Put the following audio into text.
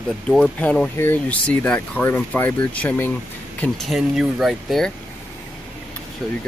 The door panel here, you see that carbon fiber trimming continued right there. So you